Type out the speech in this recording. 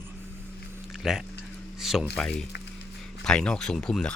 และ ส่งไป ภายนอกทรงพุ่มนะ